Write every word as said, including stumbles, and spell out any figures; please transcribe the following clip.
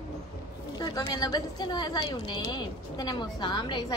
Estoy comiendo, pues es que no desayuné. Tenemos hambre.